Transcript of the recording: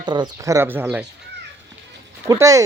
खराब झालाय. कुठं आहे?